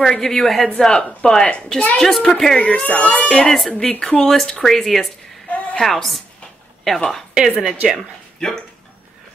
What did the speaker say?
I give you a heads up, but just prepare yourselves. It is the coolest, craziest house ever. Isn't it, Jim? Yep.